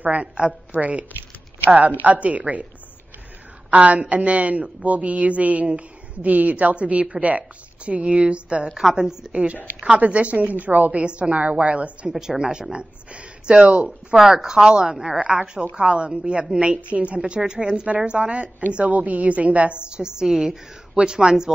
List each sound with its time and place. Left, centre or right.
0.0 s a woman's voice: right
3.7 s a woman's voice: right
9.8 s a woman's voice: right
12.1 s a woman's voice: centre
14.2 s a woman's voice: centre